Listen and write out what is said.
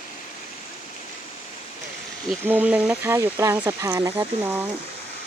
อีกมุมหนึ่งนะคะ อยู่กลางสะพานนะคะ พี่น้อง